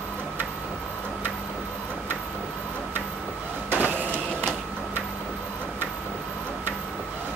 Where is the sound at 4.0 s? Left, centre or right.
Left.